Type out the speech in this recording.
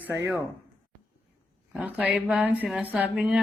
Sa'yo. Kakaiba ang sinasabi niya.